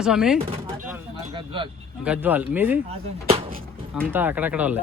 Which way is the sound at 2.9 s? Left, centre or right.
Centre.